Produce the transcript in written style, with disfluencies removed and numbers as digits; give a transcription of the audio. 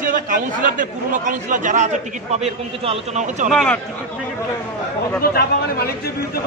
কাউন্সিলরদের, পুরনো কাউন্সিলর যারা আছে টিকিট পাবে, এরকম কিছু আলোচনা হয়েছে? না না, টিকিট কোনো ব্যাপার। চা বাগানের মালিকদের বিরুদ্ধে।